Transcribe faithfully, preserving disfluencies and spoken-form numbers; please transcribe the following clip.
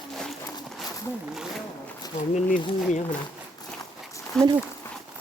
อ๋อมันมีหูมีหยังหั่นนะ มันถูก